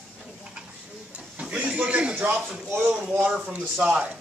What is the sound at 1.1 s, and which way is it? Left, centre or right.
Speech, right.